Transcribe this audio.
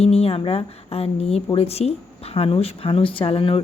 নিয়ে আমরা নিয়ে পড়েছি ফানুস জ্বালানোর।